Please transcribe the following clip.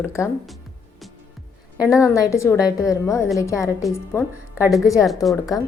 കൊടുക്കാം. എണ്ണ നന്നായിട്ട് ചൂടായിട്ട് വരുമ്പോൾ ഇതിലേക്ക് 1/2 ടീസ്പൂൺ കടുക് ചേർത്ത് കൊടുക്കാം.